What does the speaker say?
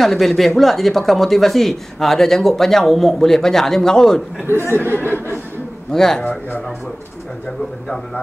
Lebih-lebih pula jadi pakar motivasi. Ha, ada janggut panjang, umur boleh panjang. Dia mengarut. Kan? Yang rambut, yang janggut panjang.